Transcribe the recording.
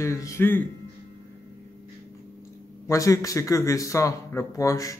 Jésus. Voici ce que ressent le proche.